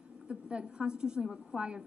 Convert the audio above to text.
The constitutionally required.